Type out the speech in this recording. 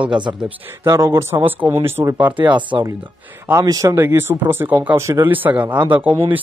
ახალგაზრდებს და როგორც ამას კომუნისტური პარტია ასწავლიდა. ამის შემდეგ ის უფროსი კომკავშირელისაგან ანდა.